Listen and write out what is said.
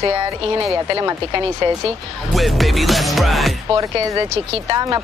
Estudiar ingeniería telemática en ICESI porque desde chiquita me